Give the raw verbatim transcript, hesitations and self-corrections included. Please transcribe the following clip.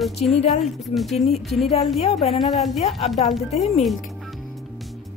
तो चीनी डाल चीनी चीनी डाल दिया और बनाना डाल दिया। अब डाल देते हैं मिल्क।